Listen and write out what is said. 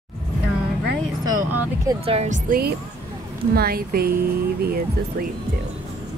All right, so all the kids are asleep. My baby is asleep too.